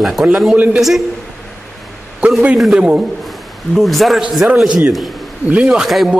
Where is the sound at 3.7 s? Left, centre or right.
Centre.